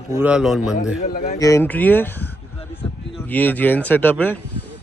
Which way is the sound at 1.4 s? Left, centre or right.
Centre.